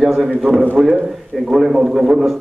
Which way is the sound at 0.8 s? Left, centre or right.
Centre.